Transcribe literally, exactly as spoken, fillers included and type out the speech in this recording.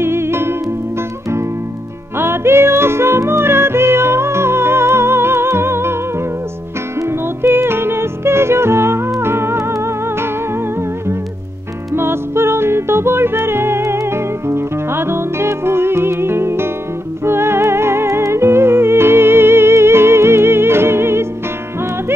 Adiós, amor, adiós, no tienes que llorar. Más pronto volveré a donde fui feliz. Adiós.